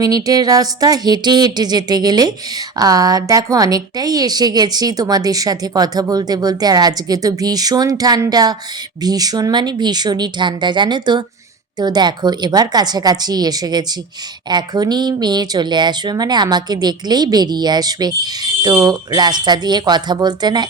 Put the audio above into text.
মিনিটের রাস্তা হেঁটে হেঁটে যেতে গেলে। আর দেখো অনেকটাই এসে গেছি তোমাদের সাথে কথা বলতে বলতে। আর আজকে তো ভীষণ ঠান্ডা, ভীষণ মানে ভীষণই ঠান্ডা জানো তো। তো দেখো এবার কাছাকাছি এসে গেছি, এখনই মেয়ে চলে আসবে, মানে আমাকে দেখলেই বেরিয়ে আসবে। তো রাস্তা দিয়ে কথা বলতে না।